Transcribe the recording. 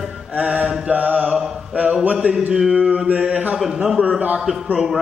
And what they do, they have a number of active programs.